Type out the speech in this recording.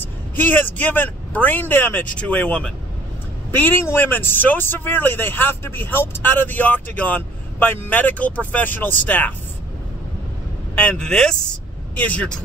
He has given brain damage to a woman. Beating women so severely they have to be helped out of the octagon by medical professional staff. And this is your